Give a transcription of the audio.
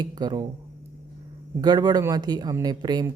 કરો. ગડબડમાંથી અમને પ્રેમ.